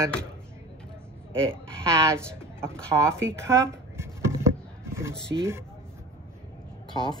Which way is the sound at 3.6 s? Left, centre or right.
Centre.